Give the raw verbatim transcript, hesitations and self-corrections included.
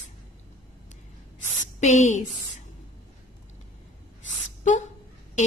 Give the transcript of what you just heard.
Space. Sp.